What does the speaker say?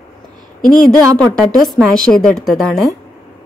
ഇനി ഇത് ആ പൊട്ടാറ്റോ സ്മാഷ് ചെയ്തെടുത്തതാണ്.